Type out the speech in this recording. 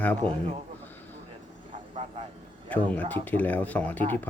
ครับผม ช่วงอาทิตย์ที่แล้ว2อาทิตย์ที่ผ่าน